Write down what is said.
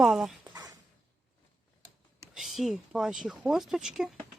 Всі ваші хосточки.